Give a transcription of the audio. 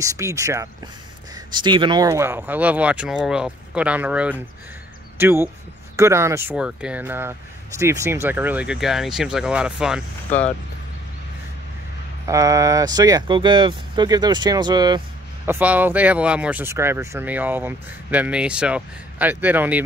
Speed Shop. Steve and Orwell. I love watching Orwell go down the road and do good, honest work. And Steve seems like a really good guy, and he seems like a lot of fun. But so yeah, go give those channels a follow. They have a lot more subscribers from me, all of them, than me. So they don't need.